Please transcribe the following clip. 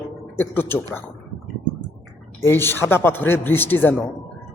একটু চোখ রাখুন। এই সাদা পাথরের ব্রিজটি যেন।